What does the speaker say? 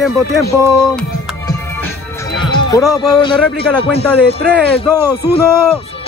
Tiempo, tiempo. Jurado puede ver una réplica a la cuenta de 3, 2, 1.